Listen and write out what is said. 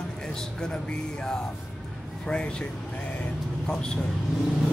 It's gonna be fresh and concert.